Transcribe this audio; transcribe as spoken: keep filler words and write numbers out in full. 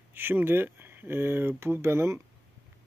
Şimdi e, bu benim.